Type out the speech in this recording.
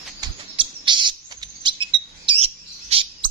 (no speech)